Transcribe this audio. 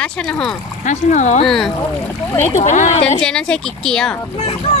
Sao nó hả? Hả sao nó? Ừ. Đấy tụi nó. Chân trên nó sẽ kỳ kỳ à.